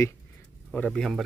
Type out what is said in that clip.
और अभी हम।